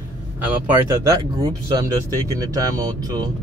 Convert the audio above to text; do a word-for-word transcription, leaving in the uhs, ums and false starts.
I'm a part of that group, so I'm just taking the time out to.